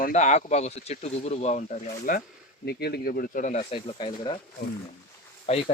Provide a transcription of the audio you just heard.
ఆకు బాగా వస్తుంది, చెట్టు గుబురు బాగుంటుంది. వల్ల నీకు ఇప్పుడు చూడండి ఆ సైడ్లో కాయలు కూడా పై.